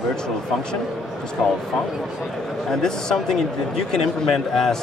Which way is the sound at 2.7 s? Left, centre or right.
Centre.